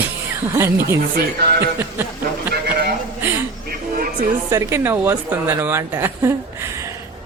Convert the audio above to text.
అనేసి చూసేసరికి నవ్వు వస్తుంది అనమాట.